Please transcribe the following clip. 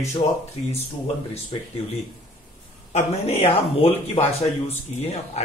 Ratio of 3:1 respectively. अब मैंने यहां मोल की भाषा यूज की है।